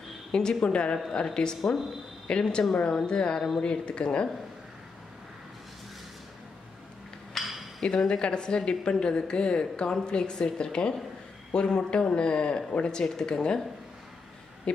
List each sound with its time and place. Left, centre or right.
0.3 s speech: left
7.3 s a sound: centre
7.8 s speech: left